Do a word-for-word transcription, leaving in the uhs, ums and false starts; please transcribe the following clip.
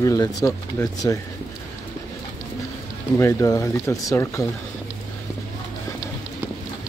Let's, uh, let's say, made a little circle.